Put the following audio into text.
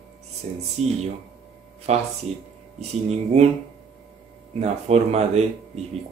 Sencillo, fácil y sin ninguna forma de dificultad.